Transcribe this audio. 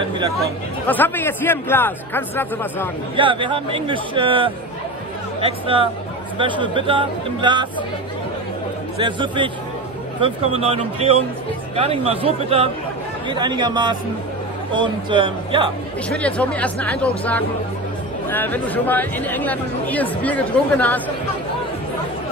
Wiederkommen. Was haben wir jetzt hier im Glas? Kannst du dazu was sagen? Ja, wir haben English Extra Special Bitter im Glas. Sehr süffig, 5,9 Umdrehungen, gar nicht mal so bitter, geht einigermaßen. Und ja. Ich würde jetzt vom ersten Eindruck sagen, wenn du schon mal in England ein irisches Bier getrunken hast,